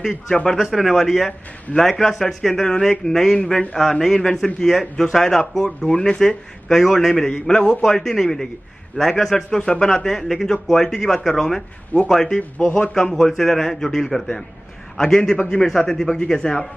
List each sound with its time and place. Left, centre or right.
0.3 s speech: left
0.6 s a man's voice: centre
5.9 s a man's voice: left
7.8 s a man's voice: centre
12.4 s a man's voice: left
12.9 s a man's voice: centre